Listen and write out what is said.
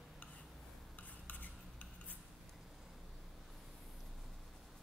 (no speech)